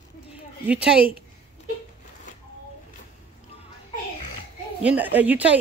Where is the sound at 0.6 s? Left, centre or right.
Centre.